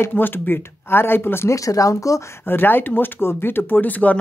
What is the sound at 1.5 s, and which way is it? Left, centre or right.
Speech, left.